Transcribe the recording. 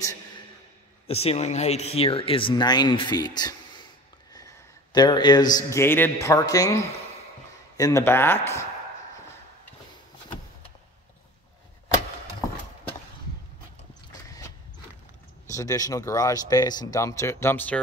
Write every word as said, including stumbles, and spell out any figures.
The ceiling height here is nine feet. There is gated parking in the back. There's additional garage space and dumpster.